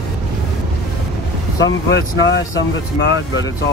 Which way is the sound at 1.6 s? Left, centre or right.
Left.